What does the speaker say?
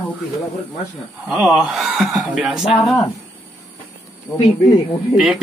Ngopi heula berat Mas nya. Oh, biasa. Lebaran. Piknik. Pik.